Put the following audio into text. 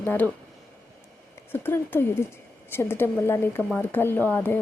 శుక్రునితో యుతి చెందటం వల్ల అనేక మార్గాల్లో ఆదాయం.